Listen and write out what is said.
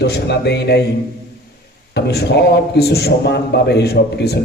দোষণা দেই নাই, আমি সব কিছু সমানভাবে সব কিছু।